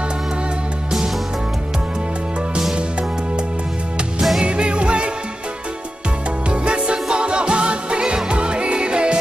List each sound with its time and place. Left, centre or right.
4.4 s music: right
6.5 s music: right